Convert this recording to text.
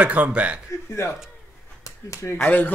A comeback. You know. I didn't.